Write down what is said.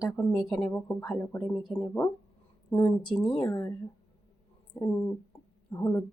এখন মেখে নেব, খুব ভালো করে মেখে নেব। নুন, চিনি আর হলুদ।